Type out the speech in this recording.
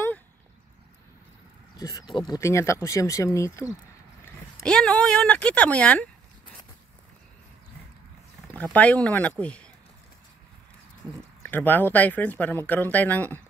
Diyos ko, abutin niya ko siyam-siyam nito. Ayan oh, yun, nakita mo yan? Makapayong naman ako eh. Trabaho tayo, friends, para magkaroon tayo ng